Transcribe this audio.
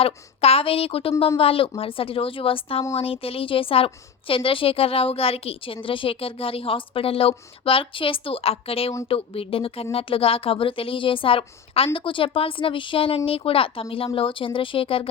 కావేరీ కుటుంబం వాళ్ళు మరుసటి రోజు వస్తాము అని తెలియజేశారు. చంద్రశేఖరరావు గారికి చంద్రశేఖర్ గారి హాస్పిటల్లో వర్క్ చేస్తూ అక్కడే ఉంటూ బిడ్డను కన్నట్లుగా కబురు తెలియజేశారు. అందుకు చెప్పాల్సిన విషయాలన్నీ కూడా తమిళంలో చంద్రశేఖర్.